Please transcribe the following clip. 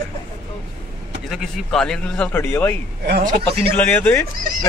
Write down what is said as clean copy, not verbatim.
ये तो किसी काले अंकल के साथ खड़ी है भाई, इसको पति निकला गया तो ये।